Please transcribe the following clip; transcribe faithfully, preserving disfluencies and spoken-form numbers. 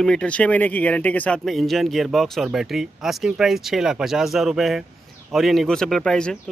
Metre छः महीने की गारंटी के साथ में engine, gear box और battery. Asking price छः लाख पचास हज़ार रुपये है और ये निगोशिएबल प्राइस है। तो।